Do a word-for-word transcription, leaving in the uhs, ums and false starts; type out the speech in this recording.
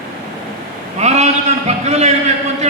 ಮಹಾರಾಜ ನನ್ನ ಪಕ್ಕದಲ್ಲೇ ಇರಬೇಕು ಅಂತ.